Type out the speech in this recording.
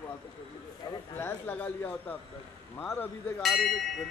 अबे फ्लैश लगा लिया होता अब तक। मार अभी देख आ रहे थे।